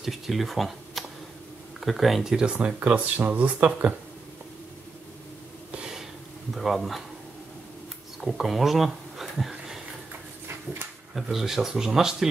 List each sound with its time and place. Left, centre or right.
0.0 s speech: centre
2.3 s speech: centre
5.7 s a sound: centre
6.5 s speech: centre
8.2 s speech: centre
11.1 s speech: centre